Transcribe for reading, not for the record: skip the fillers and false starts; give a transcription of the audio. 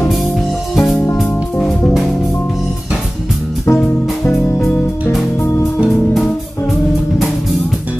(no speech)